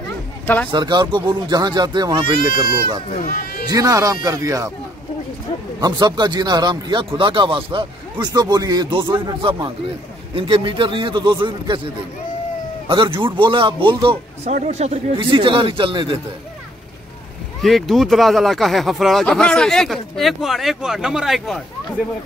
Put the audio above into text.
सरकार को बोलूं, जहां जाते हैं वहां बिल लेकर लोग आते हैं। जीना हराम कर दिया आपने, हम सबका जीना हराम किया। खुदा का वास्ता कुछ तो बोलिए। ये 200 यूनिट सब मांग रहे हैं, इनके मीटर नहीं है तो 200 यूनिट कैसे देंगे? अगर झूठ बोला आप बोल दो, किसी जगह नहीं चलने देते। ये एक दूर दराज इलाका है हफराड़ा, जहां से एक ward, number 1 ward.